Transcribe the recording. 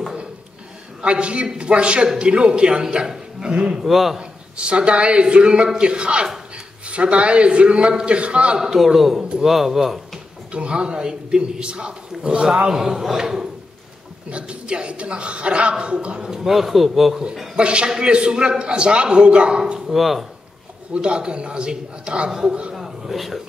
अजीब वहशत दिलों के अंदर, वाह। सदाए जुल्मत के खाक, सदाए जुल्मत के खाक तोड़ो, वाह वाह। तुम्हारा एक दिन हिसाब होगा, नतीजा इतना खराब होगा, बहुत खूब, बहुत खूब। बशक्ल सूरत अजाब होगा, वाह। खुदा का नाजिल अताब होगा। बेशक।